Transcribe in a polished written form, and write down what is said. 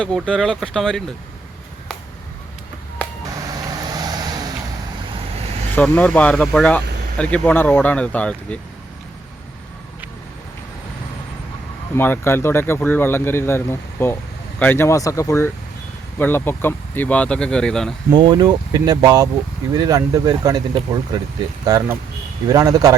കൂട്ടുകാരികളൊക്കെ ഇഷ്ടംമാതിരിയുണ്ട്. ഷൊർണൂർ ഭാരതപ്പുഴ അതിലേക്ക് പോണ റോഡാണിത് താഴത്തേക്ക്. മഴക്കാലത്തോടെയൊക്കെ ഫുൾ വെള്ളം കയറിയതായിരുന്നു. ഇപ്പോൾ കഴിഞ്ഞ മാസമൊക്കെ ഫുൾ വെള്ളപ്പൊക്കം ഈ ഭാഗത്തൊക്കെ കയറിയതാണ്. മോനു പിന്നെ ബാബു ഇവർ രണ്ടുപേർക്കാണ് ഇതിന്റെ ഫുൾ ക്രെഡിറ്റ്. കാരണം ഇവരാണിത്.